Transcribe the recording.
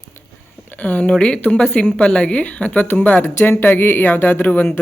ನೋಡಿ, ತುಂಬ ಸಿಂಪಲ್ಲಾಗಿ ಅಥವಾ ತುಂಬ ಅರ್ಜೆಂಟಾಗಿ ಯಾವುದಾದ್ರೂ ಒಂದು.